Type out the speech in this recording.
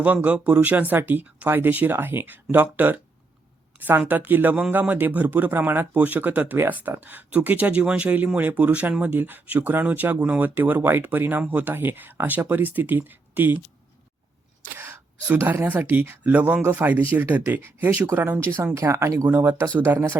लवंग पुरुषांसाठी फायदेशीर आहे. डॉक्टर सांगतात की लवंगामध्ये भरपूर प्रमाणात पोषक तत्वे असतात. चुकीच्या जीवनशैलीमुळे पुरुषांमधील शुक्राणूच्या गुणवत्तेवर वाईट परिणाम होत आहे. अशा परिस्थितीत ती सुधारण्यासाठी लवंग फायदेशीर ठरते. हे शुक्राणूंची संख्या आणि गुणवत्ता सुधारण्यासाठी.